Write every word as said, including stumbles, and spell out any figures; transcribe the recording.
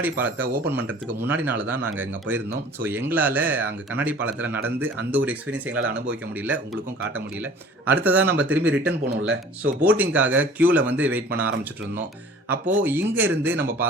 கண்ணாடி பாலத்தை ஓப்பன் பண்ணுறதுக்கு முன்னாடி நாள் தான் நாங்கள் இங்கே போயிருந்தோம். ஸோ எங்களால் அங்கே கண்ணாடி பாலத்தில் நடந்து அந்த ஒரு எக்ஸ்பீரியன்ஸ் எங்களால் அனுபவிக்க முடியல, உங்களுக்கும் காட்ட முடியல. அடுத்ததாக நம்ம திரும்பி ரிட்டர்ன் போகணும்ல. ஸோ போட்டிங்காக க்யூவில் வந்து வெயிட் பண்ண ஆரம்பிச்சிட்டு இருந்தோம். அப்போது இங்கே இருந்து நம்ம.